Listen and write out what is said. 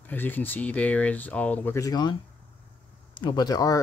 As you can see, there is all the workers are gone. Oh, but there are